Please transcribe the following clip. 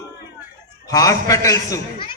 Hospitals.